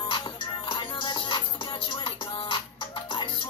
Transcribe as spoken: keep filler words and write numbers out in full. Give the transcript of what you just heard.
I know that your ex forgot you and he gone. I just.